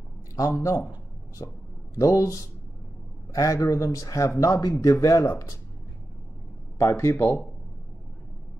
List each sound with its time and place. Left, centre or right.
0.6 s speech: left
2.0 s speech: left
6.8 s speech: left